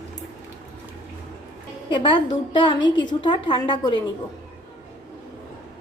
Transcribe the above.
এবার দুধটা আমি কিছুটা ঠান্ডা করে নিব।